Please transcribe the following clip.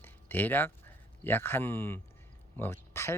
대략 약 한 뭐